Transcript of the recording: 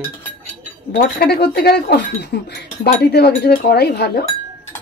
বটকাটে করতে গেলে বাটিতে বা কিছুতে করাই ভালো।